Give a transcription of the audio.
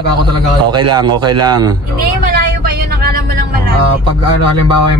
Ako talaga. Okay lang, okay lang. Hindi, malayo pa yun. Akala mo lang malapit. Pag ano, halimbawa.